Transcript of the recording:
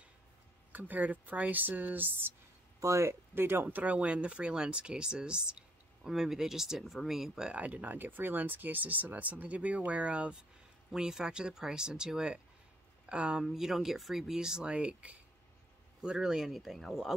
Comparative prices, but they don't throw in the free lens cases. Or maybe they just didn't for me, but I did not get free lens cases, so that's something to be aware of when you factor the price into it. You don't get freebies like literally anything. A